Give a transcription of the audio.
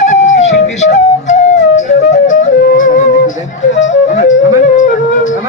শিল্পীর সাথে।